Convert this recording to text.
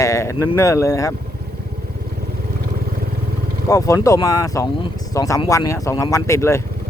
เนิ่นๆเลยนะครับ ก็ฝนตกมา2-3 วันเนี่ย2-3 วันติดเลย